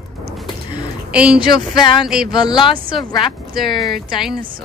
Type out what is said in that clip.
Angel found a velociraptor dinosaur.